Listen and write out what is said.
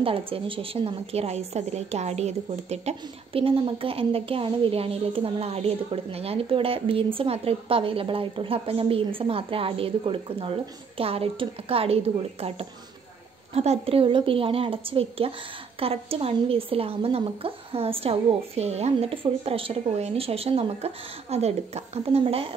തിളച്ചതിന് ശേഷം നമുക്ക് ഈ റൈസ് അതിലേക്ക് ആഡ് ചെയ്ത് കൊടുത്തിട്ട് പിന്നെ നമുക്ക് എന്തൊക്കെയാണ് ബിരിയാണിയിലേക്ക് നമ്മൾ ആഡ് ചെയ്ത് കൊടുക്കുന്നത്. ഞാനിപ്പോൾ ഇവിടെ ബീൻസ് മാത്രമേ ഇപ്പോൾ അവൈലബിൾ ആയിട്ടുള്ളൂ. അപ്പം ഞാൻ ബീൻസ് മാത്രമേ ആഡ് ചെയ്ത് കൊടുക്കുന്നുള്ളൂ. ക്യാരറ്റും ഒക്കെ ആഡ് ചെയ്ത് കൊടുക്കാം കേട്ടോ. അപ്പോൾ അത്രയേ ഉള്ളൂ. ബിരിയാണി അടച്ച് വെക്കുക. കറക്റ്റ് 1 വിസിലാകുമ്പോൾ നമുക്ക് സ്റ്റൗ ഓഫ് ചെയ്യാം. എന്നിട്ട് ഫുൾ പ്രഷർ പോയതിന് ശേഷം നമുക്ക് അതെടുക്കാം. അപ്പോൾ നമ്മുടെ